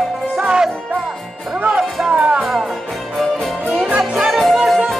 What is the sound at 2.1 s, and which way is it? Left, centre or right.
Music, right.